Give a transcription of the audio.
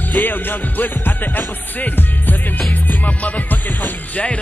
Deal, Young Butch out the Apple City. Rest in peace to my motherfucking homie Jada.